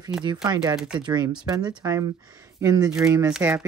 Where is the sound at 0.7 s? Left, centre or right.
Centre.